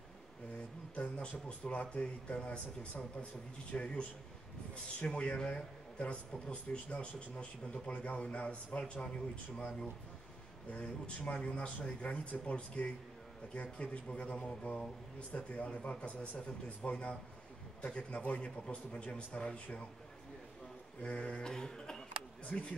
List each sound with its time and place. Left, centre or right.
0.9 s speech: left
3.7 s speech: left
5.0 s speech: left
10.7 s speech: left
21.0 s speech: left
21.5 s cough: centre
22.5 s speech: centre